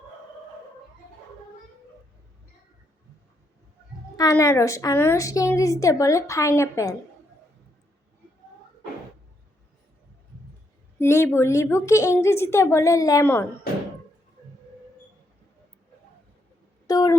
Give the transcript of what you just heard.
আনারস, আনারসকে ইংরেজিতে বলে পাইনাপেল। লেবু, লেবুকে ইংরেজিতে বলে লেমন।